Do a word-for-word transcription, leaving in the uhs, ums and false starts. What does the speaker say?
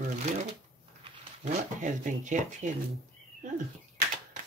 Reveal what has been kept hidden. Huh.